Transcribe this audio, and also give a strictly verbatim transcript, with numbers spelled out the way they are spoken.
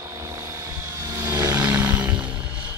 (no speech)